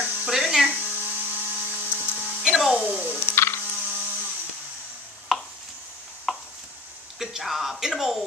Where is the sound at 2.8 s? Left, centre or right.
Right.